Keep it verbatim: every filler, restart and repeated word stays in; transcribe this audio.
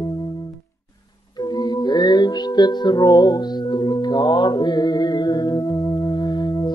Plinește-ți rostul care.